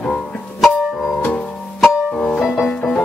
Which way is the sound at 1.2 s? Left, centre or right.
Left.